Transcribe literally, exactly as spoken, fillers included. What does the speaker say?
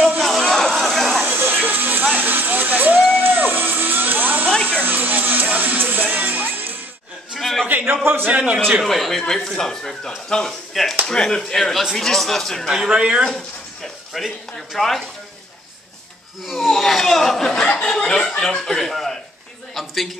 Okay, no posting on YouTube. No, no, no, no, wait, wait, wait for Thomas, wait for Thomas. Thomas, Yeah. we're gonna lift Aaron. We just lifted Are you ready, Aaron? Okay, ready? Try. Nope, nope, okay. All right. I'm thinking.